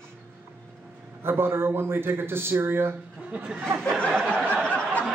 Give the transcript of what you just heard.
I bought her a one-way ticket to Syria.